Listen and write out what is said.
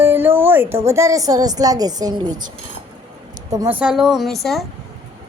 હોય તો વધારે સરસ લાગે સેન્ડવિચ. તો મસાલો હંમેશા.